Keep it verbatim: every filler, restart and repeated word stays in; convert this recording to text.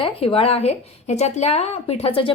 हिवाळा आहे, ह्याच्यातल्या पिठाचं जे